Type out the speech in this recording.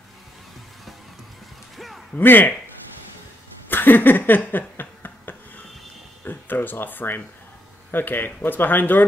Meh! Throws off frame. Okay, what's behind door